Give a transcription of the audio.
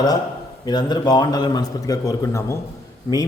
మీరందరూ బాగుండాలని మనస్ఫూర్తిగా కోరుకుంటున్నాము. మీ.